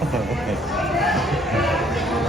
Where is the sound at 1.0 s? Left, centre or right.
Centre.